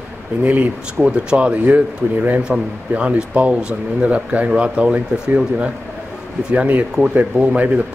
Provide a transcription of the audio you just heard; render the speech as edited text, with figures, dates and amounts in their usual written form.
He nearly scored the try of the year when he ran from behind his poles and ended up going right the whole length of the field, you know. If he only had caught that ball, maybe the